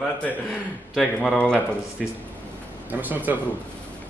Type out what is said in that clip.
Brate, čekaj, mora ovo lepo da se stisne. Nemoj samo ceo krug.